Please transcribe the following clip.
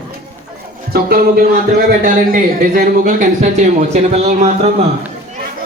చుక్కల ముగ్గులు మాత్రమే పెట్టాలండి. డిజైన్ ముగ్గులు కన్సిడర్ చేయము. చిన్నపిల్లలు మాత్రం.